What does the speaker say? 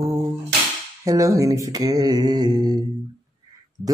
Hello የኔ ፍቅር።